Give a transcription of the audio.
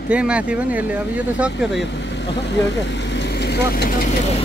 त्यही माथि पनि यसले अब यो त सक्यो त, यो त यो क्या ट्रक त सक्यो।